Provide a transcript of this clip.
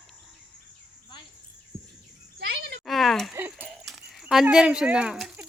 5 நிமிஷம்தான்.